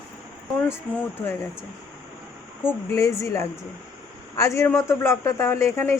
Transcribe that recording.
Smooth হয়ে গেছে, খুব গ্লেজি লাগছে। আজকের মতো ব্লগটা তাহলে এখানেই।